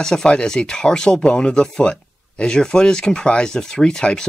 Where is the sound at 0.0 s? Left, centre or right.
Centre.